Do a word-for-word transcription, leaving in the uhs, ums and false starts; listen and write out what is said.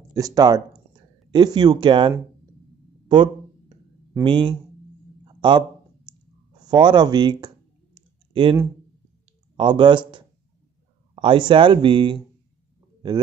Start. If you can put me up for a week in August, I shall be.